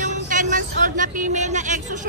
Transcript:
Yung 10 months old na female na exo.